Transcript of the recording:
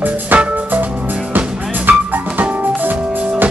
(no speech)